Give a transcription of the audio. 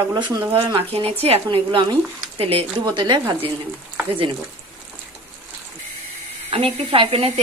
এগুলো সুন্দরভাবে মাখিয়ে নিয়েছি। এখন এগুলো আমি ডুবো তেলে ভেজে নেব। আমি একটি ফ্রাই প্যানে।